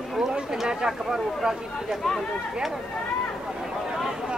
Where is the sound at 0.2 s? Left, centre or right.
Centre.